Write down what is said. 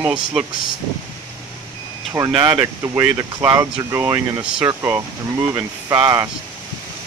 Almost looks tornadic the way the clouds are going in a circle. They're moving fast.